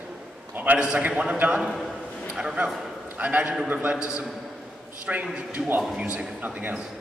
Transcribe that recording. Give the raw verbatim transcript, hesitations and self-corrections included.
What might a second one have done? I don't know. I imagine it would have led to some strange doo-wop music, if nothing else.